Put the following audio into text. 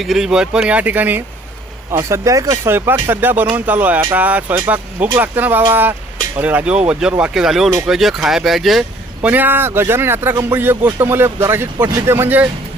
गिरीश भाऊ आहेत, पण या ठिकाणी सध्या एक स्वयंपाक सध्या बनवून चालू आहे. आता स्वयंपाक, भूक लागते ना बाबा. अरे राजो, वज्जर वाक्य झाले हो लोकांचे खाया प्यायचे. पण या गजानन यात्रा कंपनी एक गोष्ट मला जराशी पटली, ते म्हणजे.